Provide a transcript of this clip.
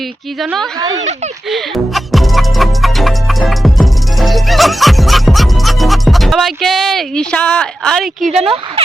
কি জানো সবাইকে ঈশা আর কি জানো।